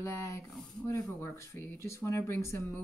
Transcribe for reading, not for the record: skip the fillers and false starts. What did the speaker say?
Leg, or whatever works for you. You just want to bring some